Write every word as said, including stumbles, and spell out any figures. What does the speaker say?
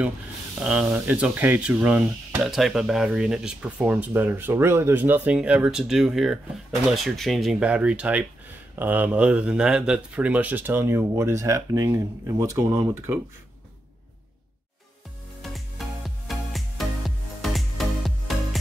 Uh, it's okay to run that type of battery and it just performs better. So really there's nothing ever to do here unless you're changing battery type. Um, other than that, that's pretty much just telling you what is happening and, and what's going on with the coach.